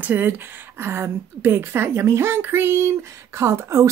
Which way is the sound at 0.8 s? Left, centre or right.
Right.